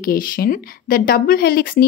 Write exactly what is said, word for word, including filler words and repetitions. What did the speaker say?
The double helix.